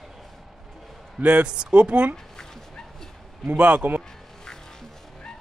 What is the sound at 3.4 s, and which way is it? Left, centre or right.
Speech, right.